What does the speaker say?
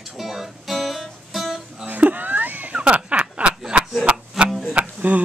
Tour. Yeah, so.